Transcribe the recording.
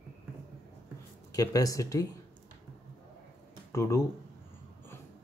Capacity to do.